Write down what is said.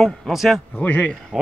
L'ancien? Roger.